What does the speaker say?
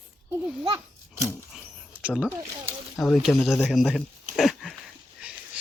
চলো আবার ওই কেমনে যায় দেখেন দেখেন।